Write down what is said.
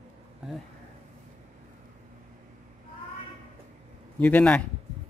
Đấy. Như thế này.